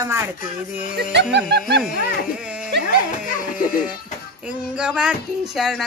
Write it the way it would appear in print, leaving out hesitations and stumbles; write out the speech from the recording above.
ಮಾಡ್ತೀರಿ, ಹಿಂಗ ಮಾಡ್ತಿ ಶರಣ.